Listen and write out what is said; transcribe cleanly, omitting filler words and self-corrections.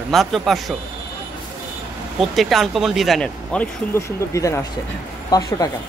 মাত্র 500। প্রত্যেকটা আনকমন ডিজাইনের অনেক সুন্দর সুন্দর ডিজাইন আসছে, 500 টাকা।